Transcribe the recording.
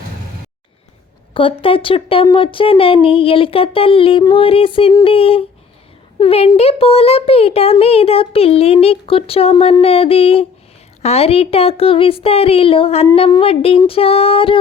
కొత్త చుట్టమొచ్చనని ఎలుక తల్లి మురిసింది. వెండి పూల పీట మీద పిల్లిని కూర్చోమన్నది. అరిటాకు విస్తరిలో అన్నం వడ్డించారు.